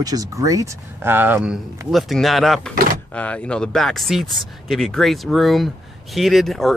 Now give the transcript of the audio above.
Which is great. Lifting that up, you know, the back seats give you great room, heated or